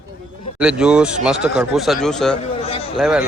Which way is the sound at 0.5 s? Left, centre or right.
Centre.